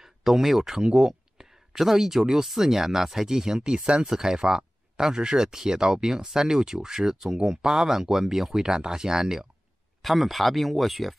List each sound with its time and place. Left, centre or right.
0.0 s speech: centre